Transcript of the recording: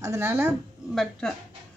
அதனால் பட்.